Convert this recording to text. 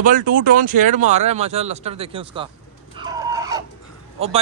Double 2 tone shade मार रहा है माशाल्लाह, लस्टर देखें उसका। और।